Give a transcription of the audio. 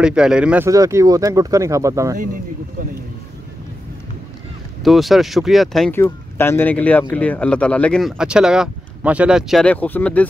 बड़ी प्यारी लग रही है। मैं सोचा कि वो होते हैं गुटखा नहीं खा पाता मैं। नहीं नहीं नहीं, गुटखा नहीं है। तो सर शुक्रिया, thank you time देने के लिए आपके लिए, अल्लाह ताला। लेकिन अच्छा लगा माशाल्लाह, चेहरे खूबसूरत, मैं दिल।